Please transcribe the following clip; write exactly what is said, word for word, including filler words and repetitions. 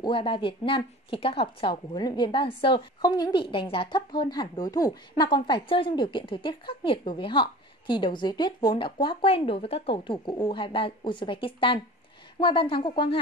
U hai ba Việt Nam khi các học trò của huấn luyện viên Park Hang-seo không những bị đánh giá thấp hơn hẳn đối thủ mà còn phải chơi trong điều kiện thời tiết khắc nghiệt đối với họ. Thi đấu dưới tuyết vốn đã quá quen đối với các cầu thủ của U hai ba Uzbekistan. Ngoài bàn thắng của Quang Hải,